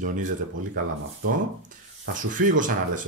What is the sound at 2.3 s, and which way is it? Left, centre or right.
Speech, right.